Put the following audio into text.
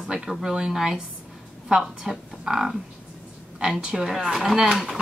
Like a really nice felt tip end to it. And then